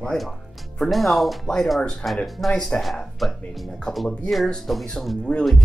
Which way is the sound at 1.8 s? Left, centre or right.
Left.